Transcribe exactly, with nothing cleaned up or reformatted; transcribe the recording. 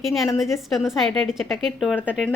ഞാനൊന്ന് ജസ്റ്റ് ഒന്ന് സൈഡ് അടിച്ചിട്ടൊക്കെ ഇട്ട് കൊടുത്തിട്ടുണ്ട്.